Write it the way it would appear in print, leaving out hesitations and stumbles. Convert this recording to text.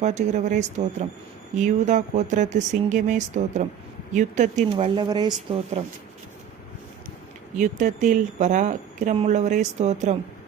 காப்பாற்றுகிறவரே ஸ்தோத்திரம். யூதா கோத்திரத்து சிங்கமே ஸ்தோத்திரம். யுத்தத்தின் வல்லவரே ஸ்தோத்திரம். யுத்தத்தில் பராக்கிரமுள்ளவரே ஸ்தோத்திரம்.